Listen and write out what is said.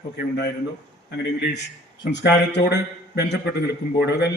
ഒക്കെ ഉണ്ടായിരുന്നു. അങ്ങനെ ഇംഗ്ലീഷ് സംസ്കാരത്തോട് ബന്ധപ്പെട്ട് നിൽക്കുമ്പോൾ.